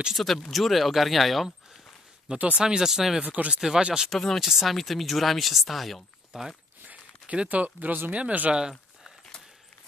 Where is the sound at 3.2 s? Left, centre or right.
Right.